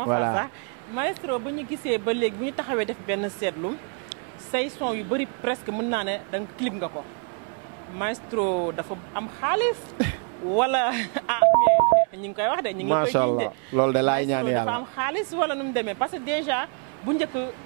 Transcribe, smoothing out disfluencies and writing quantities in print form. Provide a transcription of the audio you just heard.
Voilà. Sax maestro, bu ñu gisee ba léegi, bu ñu taxawee def benn seetlu, say son yu bëri presque mën naa ne da nga clip nga ko. Maestro dafa am xaalis wala? Ah, mais ñu ngi koy wax de, ñu ngi koy jiiñ de. Macha Allah, loolu de laay ñaan Yàlla. Maestro dafa am xaalis wala nu mu demee? Parce que déjà bu njëkk.